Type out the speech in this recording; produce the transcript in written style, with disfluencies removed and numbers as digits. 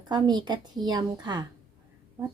ก็มีกระเทียมค่ะ